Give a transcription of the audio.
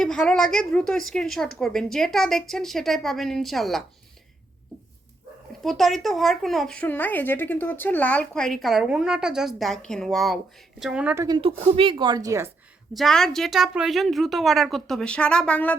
ভালো লাগে দ্রুত স্ক্রিনশট করবেন, যেটা দেখছেন সেটাই পাবেন ইনশাল্লাহ, প্রতারিত হওয়ার কোনো অপশন নাই। এই যেটা কিন্তু হচ্ছে লাল খয়েরি কালার, ওড়নাটা জাস্ট দেখেন, ওয়াও, এটা ওড়নাটা কিন্তু খুবই গর্জিয়াস। যার যেটা প্রয়োজন দ্রুত অর্ডার করতে হবে। সারা বাংলাদেশ।